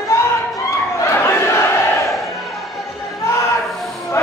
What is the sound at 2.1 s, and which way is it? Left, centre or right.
Crowd, centre.